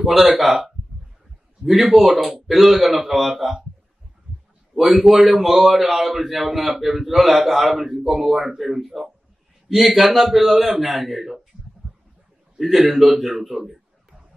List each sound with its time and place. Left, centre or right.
0.0 s a man's voice: centre
1.7 s a man's voice: centre
4.7 s a man's voice: centre
11.8 s a sound: right
12.5 s a man's voice: centre